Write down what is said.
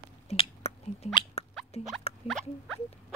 Ding, ding, ding, ding, ding, ding, ding.